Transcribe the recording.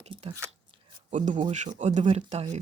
Так одвожу, одвертаю.